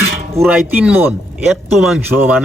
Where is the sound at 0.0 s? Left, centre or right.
Centre.